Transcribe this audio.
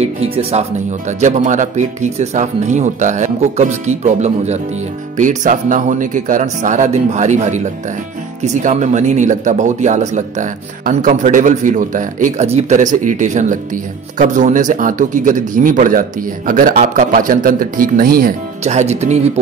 पेट ठीक से साफ नहीं होता। जब हमारा पेट ठीक से साफ नहीं होता है, हमको कब्ज की प्रॉब्लम हो जाती है। पेट साफ ना होने के कारण सारा दिन भारी भारी लगता है, किसी काम में मन ही नहीं लगता, बहुत ही आलस लगता है, अनकंफर्टेबल फील होता है, एक अजीब तरह से इरिटेशन लगती है। कब्ज होने से आंतों की गति धीमी पड़ जाती है। अगर आपका पाचन तंत्र ठीक नहीं है, चाहे जितनी भी